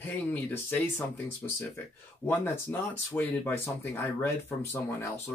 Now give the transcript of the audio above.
Paying me to say something specific, one that's not swayed by something I read from someone else.